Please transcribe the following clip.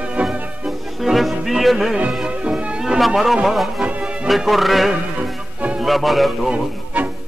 Se les viene la maroma de correr la maratón.